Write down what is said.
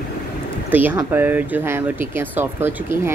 तो यहाँ पर जो है वो टिक्कियाँ सॉफ्ट हो चुकी हैं।